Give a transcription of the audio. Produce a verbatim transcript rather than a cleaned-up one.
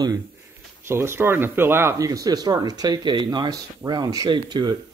So it's starting to fill out. You can see it's starting to take a nice round shape to it.